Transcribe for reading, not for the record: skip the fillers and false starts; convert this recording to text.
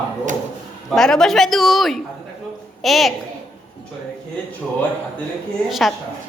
12। 12 বসবে 2। হাতে থাকলো 1। 6 একে 6, হাতে রেখে 7।